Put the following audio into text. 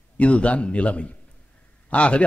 இதுதான் நிலைமை. ஆகவே